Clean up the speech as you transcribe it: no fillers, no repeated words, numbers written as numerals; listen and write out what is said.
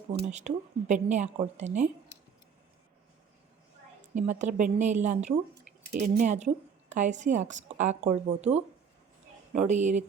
ಸ್ಪೂನಷ್ಟು ಬೆಣ್ಣೆ ಹಾಕ್ಕೊಳ್ತೇನೆ. ನಿಮ್ಮ ಹತ್ರ ಬೆಣ್ಣೆ ಇಲ್ಲ ಅಂದರೂ ಎಣ್ಣೆ ಆದರೂ ಕಾಯಿಸಿ ಹಾಕ್ಕೊಳ್ಬೋದು. ನೋಡಿ, ಈ ರೀತಿ.